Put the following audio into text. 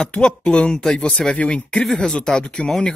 Na tua planta e você vai ver o incrível resultado que uma única